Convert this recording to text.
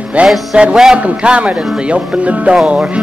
They said, "Welcome, comrade," as they opened the door.